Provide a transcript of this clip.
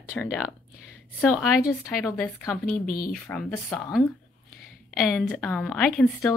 Turned out. So I just titled this Company B from the song, and I can still